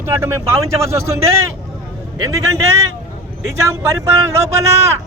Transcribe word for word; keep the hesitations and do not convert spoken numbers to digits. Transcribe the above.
మేము భావించవలసి వస్తుంది. ఎందుకంటే నిజాం పరిపాలన లోపల.